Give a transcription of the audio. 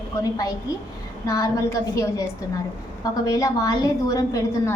పెట్టుకొని పైకి నార్మల్గా బిహేవ్ చేస్తున్నారు. ఒకవేళ వాళ్ళే దూరం పెడుతున్నారు.